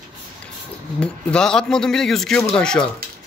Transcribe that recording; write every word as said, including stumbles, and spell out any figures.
Bu, daha atmadım bile gözüküyor buradan şu an.